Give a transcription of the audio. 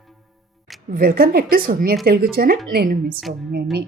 Welcome back to Soumya Telugu channel. నేను మీ సౌమ్యాని.